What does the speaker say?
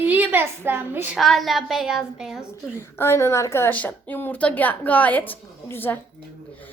İyi beslenmiş, hala beyaz beyaz duruyor. Aynen arkadaşlar. Yumurta gayet güzel.